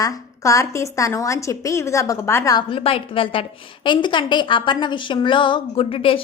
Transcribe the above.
Car తీస్తాను అని చెప్పి ఇవిగా గబగబా రాహుల్ బయటకు వెళ్తాడు. ఎందుకంటే అపర్ణ విషయంలో గుడ్.